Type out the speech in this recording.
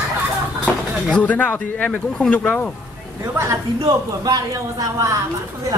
Dù thế nào thì em ấy cũng không nhục đâu. Nếu bạn là tín đồ của Maria Ozawa, bạn không thể.